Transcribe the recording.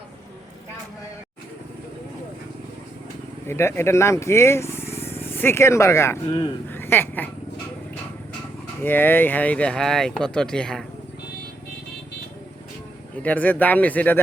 এটার নাম কি? Chicken burger. এই হাই রে হাই, কত টিহা এটার যে দাম নিছে এটা।